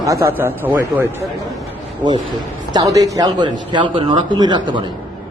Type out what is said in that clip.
আচ্ছা আচ্ছা আচ্ছা, wait wait wait, চারদিকে খেয়াল করেন, খেয়াল করেন, ওরা কুমির রাখতে পারে।